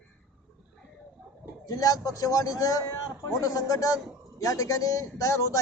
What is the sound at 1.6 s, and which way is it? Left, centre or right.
A man's voice, left.